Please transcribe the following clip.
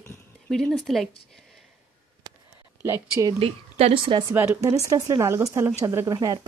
Video నచ్చితే like చేయండి. ధనుసు రాశి వారు. ధనుసు రాశిలో నాలుగో స్థానం చంద్రగ్రహణం.